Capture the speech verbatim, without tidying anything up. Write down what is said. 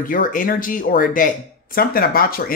Your energy, or that something about your